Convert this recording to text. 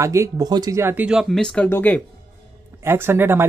आगे बहुत चीज़ें आती है जो आप मिस कर दोगे। X100 हमारे।